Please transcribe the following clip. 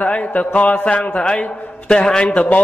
អីទៅកសាងទៅអីផ្ទះអញទៅប